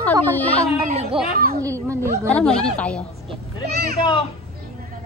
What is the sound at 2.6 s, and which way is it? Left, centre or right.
Speech, centre.